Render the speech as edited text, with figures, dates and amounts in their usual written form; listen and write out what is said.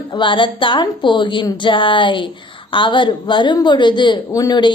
வரத்தான் போகின்றாய். அவர் வரும்பொழுது உன்னுடைய